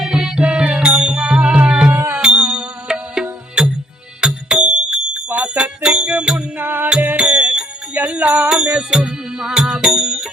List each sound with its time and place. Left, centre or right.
0.0 s music: centre
6.6 s music: right
7.2 s music: right